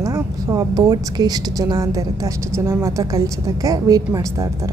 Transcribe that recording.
So ಆ ಬೋಟ್ಸ್ಗೆ ಇಷ್ಟು ಜನ ಅಂತ ಇರುತ್ತೆ, ಅಷ್ಟು ಜನ ಮಾತ್ರ ಕಳ್ಸೋದಕ್ಕೆ ವೇಟ್ ಮಾಡಿಸ್ತಾ ಇರ್ತಾರೆ.